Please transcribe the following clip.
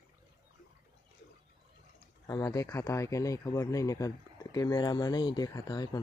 આમાં દેખાતા હોય કે નહીં ખબર નહીં, નકર કેમેરામાં નહીં દેખાતા હોય પણ.